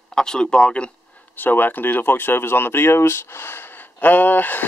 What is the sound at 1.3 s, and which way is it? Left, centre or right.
Speech, left.